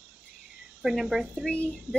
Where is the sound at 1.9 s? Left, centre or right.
Right.